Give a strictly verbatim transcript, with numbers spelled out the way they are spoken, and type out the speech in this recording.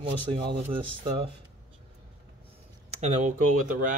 Mostly all of this stuff. And then we'll go with the rack.